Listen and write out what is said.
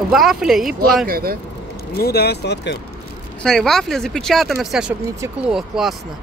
Вафля и Сладкая, да? Ну да, сладкая. Смотри, вафля запечатана вся, чтобы не текло. Классно.